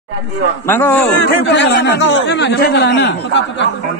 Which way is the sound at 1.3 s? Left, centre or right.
Left.